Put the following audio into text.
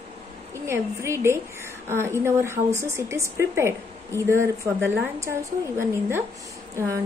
In every day in our houses it is prepared, either for the lunch also, even in the